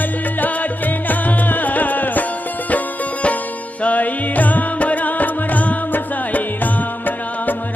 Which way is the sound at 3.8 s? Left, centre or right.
Left.